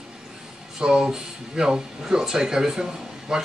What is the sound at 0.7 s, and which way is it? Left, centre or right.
Speech, centre.